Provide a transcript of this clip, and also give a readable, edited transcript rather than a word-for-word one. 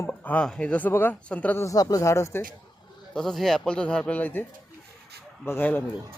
हां, हे जसं बघा संत्र्याचं जसं आपलं झाड असते, तसंच हे ॲपलचं झाड आपल्याला इथे बघायला मिळेल.